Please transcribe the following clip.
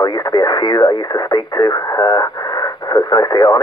There used to be a few that I used to speak to, so it's nice to get on.